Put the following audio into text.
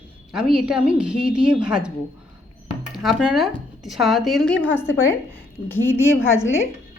এটা আমি ঘি দিয়ে ভাজবো। আপনারা সাদা তেল দিয়ে ভাজতে পারেন, ঘি দিয়ে ভাজলে।